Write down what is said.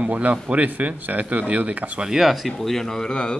Ambos lados por f, o sea, esto dio de casualidad, sí, podría no haber dado.